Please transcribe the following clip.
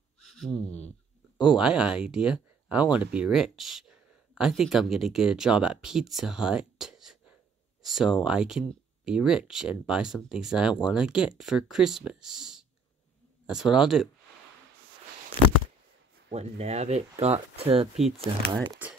Oh, I got an idea. I want to be rich. I think I'm going to get a job at Pizza Hut so I can be rich and buy some things that I want to get for Christmas. That's what I'll do. When Nabbit got to Pizza Hut,